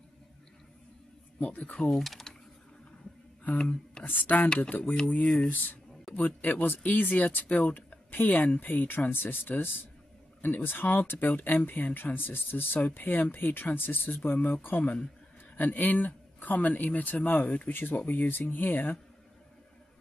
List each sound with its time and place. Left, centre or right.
1.4 s speech: left
2.0 s speech: centre
3.5 s speech: left
4.0 s speech: left
5.2 s speech: left
6.1 s speech: left